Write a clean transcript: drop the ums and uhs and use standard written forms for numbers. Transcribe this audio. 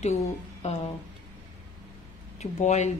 to boil.